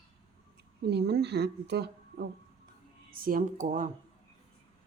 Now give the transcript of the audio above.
อันนี้มันหักตั๊ว เอาเสียมกอ